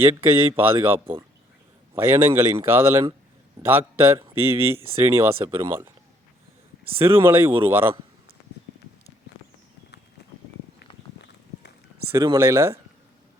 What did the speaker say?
இயற்கையை பாதுகாப்போம். பயணங்களின் காதலன் doctor PV Srinivasa Perumal. Sirumalai ஒரு வரம். சிறுமலையில்.